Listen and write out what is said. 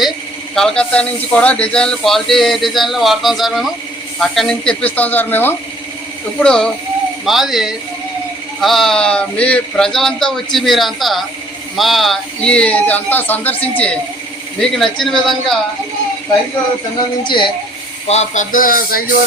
కలకత్తా నుంచి కూడా డిజైన్లు, క్వాలిటీ డిజైన్లు వాడతాం సార్ మేము. అక్కడి నుంచి తెప్పిస్తాం సార్ మేము. ఇప్పుడు మాది మీ ప్రజలంతా వచ్చి మీరంతా మా ఈ ఇదంతా సందర్శించి మీకు నచ్చిన విధంగా సైజు చిన్న నుంచి పెద్ద సైజు వరకు.